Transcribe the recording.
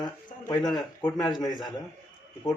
पहिलं कोर्ट मॅरेजमध्ये झालं. कोर्ट.